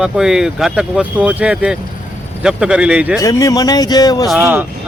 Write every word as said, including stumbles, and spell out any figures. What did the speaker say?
કોઈ ઘાતક વસ્તુઓ છે તે જપ્ત કરી લે છે. જેમની મનાઈ છે એ વસ્તુ. હા.